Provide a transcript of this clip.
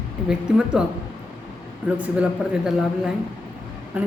व्यक्तिमत्व लोकसभेला परत एकदा लाभलेलं आहे. आणि.